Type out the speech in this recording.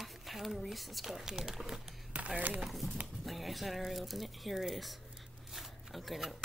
Half pound Reese's cup here. I already opened it. Like I said, I already opened it. Here it is. Okay, now.